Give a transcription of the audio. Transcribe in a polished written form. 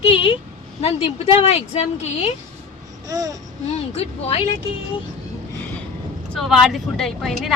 నన్ను దింపుతావా ఎగ్జామ్కి? Good boy Lucky. So వాడిది ఫుడ్ అయిపోయింది.